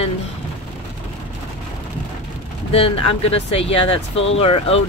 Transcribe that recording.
And then I'm going to say, yeah, that's full, or oh,